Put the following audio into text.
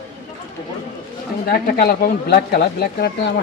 এর মধ্যে একটা কালার পাবেন black colour. Black কালারটা আমার।